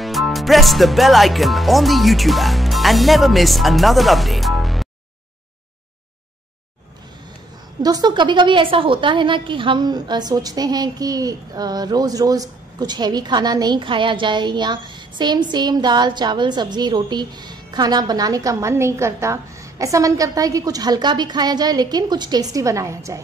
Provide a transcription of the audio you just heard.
Press the bell icon on the YouTube app and never miss another update. दोस्तों, कभी कभी ऐसा होता है ना कि हम सोचते हैं कि रोज़ रोज़ कुछ हैवी खाना नहीं खाया जाए या सेम सेम दाल चावल सब्जी रोटी खाना बनाने का मन नहीं करता। ऐसा मन करता है कि कुछ हल्का भी खाया जाए लेकिन कुछ टेस्टी बनाया जाए।